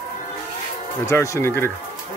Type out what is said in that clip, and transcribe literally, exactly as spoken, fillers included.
Ita uchiningirika.